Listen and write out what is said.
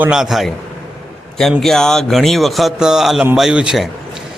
ના થાય, કેમ કે આ ઘણી વખત આ લંબાયું છે.